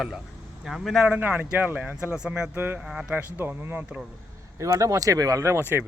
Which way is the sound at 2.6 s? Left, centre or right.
Right.